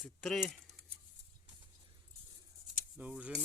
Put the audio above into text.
3. Довжина.